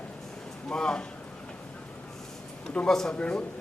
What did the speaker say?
మా కుటుంబ సభ్యుడు.